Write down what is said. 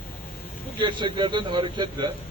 Bu gerçeklerden hareketle.